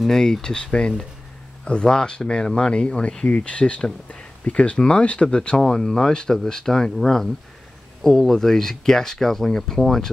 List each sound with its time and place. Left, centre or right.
0.0 s speech: centre
3.3 s speech: left
5.6 s speech: centre